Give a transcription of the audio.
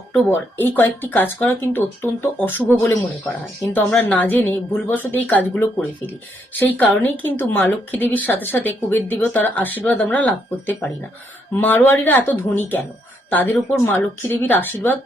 October এই কয়েকটি কাজ করা কিন্তু অত্যন্ত অশুভ বলে মনে করা হয়, কিন্তু আমরা না জেনে ভুলবশত এই কাজগুলো করে ফেলি। সেই কারণেই কিন্তু মা লক্ষ্মী দেবীর সাথে সাথে কুবের দেবতার আশীর্বাদ আমরা লাভ করতে পারি না। মারোয়ারিরা এত ধনী কেন? তাদের উপর মা লক্ষ্মী দেবীর আশীর্বাদ।